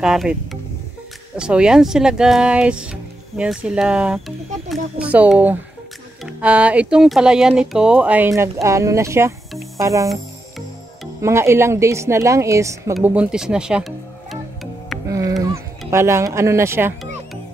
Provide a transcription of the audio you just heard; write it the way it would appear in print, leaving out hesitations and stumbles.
Karit. So yan sila guys. Yan sila. So itong palayan ito ay nag ano na siya, parang mga ilang days na lang is magbubuntis na siya. Parang ano na siya.